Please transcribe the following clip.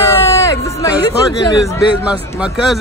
This is my YouTube channel. Parking this bitch, my cousin.